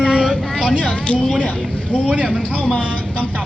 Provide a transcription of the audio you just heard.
ตอนเนี้ยทูเนี่ยมันเข้ามากำกับ